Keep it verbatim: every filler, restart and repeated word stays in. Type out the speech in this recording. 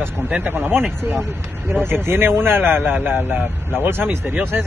¿Estás contenta con la Moni? Sí, gracias. Porque tiene una, la, la, la, la, la bolsa misteriosa esa.